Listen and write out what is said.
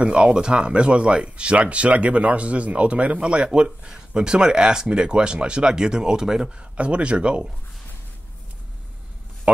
All the time. That's why I was like, should I give a narcissist an ultimatum? I'm like, what? When somebody asks me that question, like, should I give them ultimatum? I said, what is your goal?